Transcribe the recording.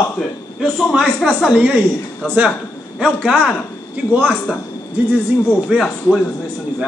Software. Eu sou mais para essa linha aí, tá certo? É o cara que gosta de desenvolver as coisas nesse universo.